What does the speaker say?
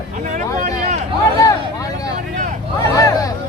அண்ணன் எடப்பாடியார்.